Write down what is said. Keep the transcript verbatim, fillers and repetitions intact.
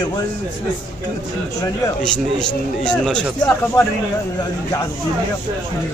إيش إيش إيش النشاط. قاعد.